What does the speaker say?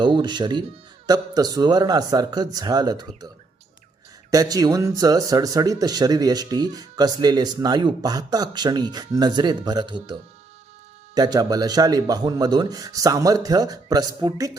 गौर शरीर तप्त सुवर्णासारखं झळाळत होतं. त्याची उंच सडसडीत शरीरयष्टी, कसलेले स्नायू पाहता क्षणी नजरेत भरत होतं. त्याच्या बलशाली बाहूंमधून सामर्थ्य प्रस्फुटित.